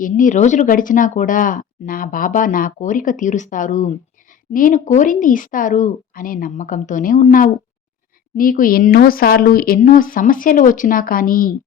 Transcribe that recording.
ఎన్ని రోజులు గడిచినా కూడా నా బాబా నా కోరిక తీరుస్తారు, నేను కోరింది ఇస్తారు అనే నమ్మకంతోనే ఉన్నావు. నీకు ఎన్నోసార్లు ఎన్నో సమస్యలు వచ్చినా కానీ.